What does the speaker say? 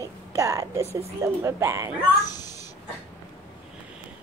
God, this is so revenge.